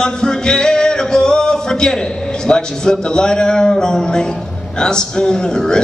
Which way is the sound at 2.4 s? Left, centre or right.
Centre.